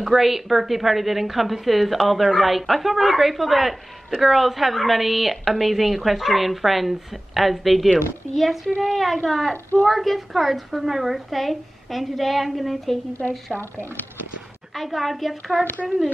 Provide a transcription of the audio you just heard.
Great birthday party that encompasses all their life. I feel really grateful that the girls have as many amazing equestrian friends as they do. Yesterday I got 4 gift cards for my birthday, and today I'm going to take you guys shopping. I got a gift card for the